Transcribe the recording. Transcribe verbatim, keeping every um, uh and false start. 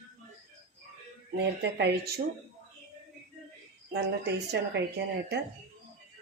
നേരത്തെ കഴിച്ചു. നല്ല ടേസ്റ്റാണ് കഴിക്കാനായിട്ട്.